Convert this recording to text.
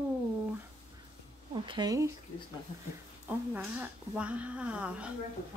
Okay. All right. Wow.